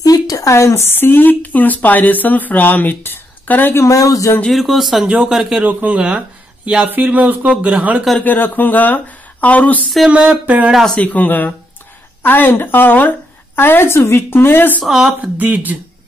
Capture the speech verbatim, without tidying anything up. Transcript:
It and seek inspiration from it. करें कि मैं उस जंजीर को संजो करके रखूंगा या फिर मैं उसको ग्रहण करके रखूंगा और उससे मैं प्रेरणा सीखूंगा। एंड और as witness of these.